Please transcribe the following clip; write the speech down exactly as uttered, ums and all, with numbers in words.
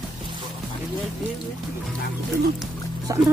Sẵn.